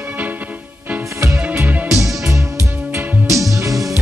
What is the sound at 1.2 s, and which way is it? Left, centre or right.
Music, right.